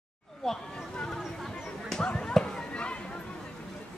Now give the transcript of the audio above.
One.